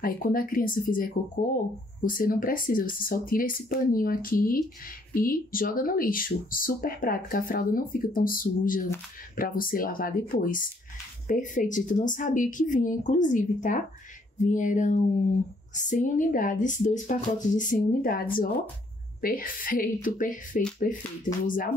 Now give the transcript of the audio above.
Aí quando a criança fizer cocô, você não precisa, você só tira esse paninho aqui e joga no lixo. Super prática, a fralda não fica tão suja pra você lavar depois. Perfeito, gente, eu não sabia que vinha, inclusive, tá? Vieram 100 unidades, dois pacotes de 100 unidades, ó. Perfeito, perfeito, perfeito. Eu vou usar